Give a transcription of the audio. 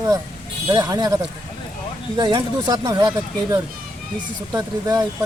ಬೆಳೆ ಹಾನಿ ಆಗತೈತಿ. ಈಗ 8 ದಿವಸ ಆತು ನಾವು ಹೇಳಕತ್ತಿ ಕೆಬಿ ಅವ್ರಿಗೆ, TC ಸುಟ್ಟತ್ರಿ ಇದು. 20.